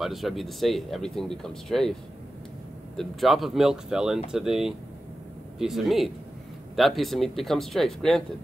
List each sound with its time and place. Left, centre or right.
0.0 s speech: centre
3.0 s speech: centre